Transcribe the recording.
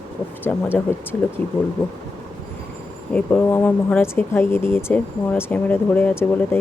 উফ, যা মজা হচ্ছিলো কি বলবো। এরপর ও আমার মহারাজকে খাইয়ে দিয়েছে, মহারাজ ক্যামেরা ধরে আছে বলে তাই।